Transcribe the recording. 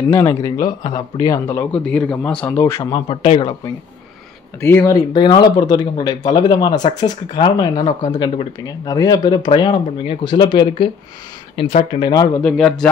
என்ன நினைக்கிறீங்களோ அதை அப்படியே அந்தளவுக்கு தீர்க்கமாக சந்தோஷமாக பட்டை கலப்புவீங்க. அதே மாதிரி இன்றைய நாளை பொறுத்த வரைக்கும் உங்களுடைய பலவிதமான சக்ஸஸ்க்கு காரணம் என்னென்னு உட்காந்து கண்டுபிடிப்பீங்க. நிறையா பேர் பிரயாணம் பண்ணுவீங்க. சில பேருக்கு இன்ஃபேக்ட் இன்றைய நாள் வந்து எங்கேயாவது.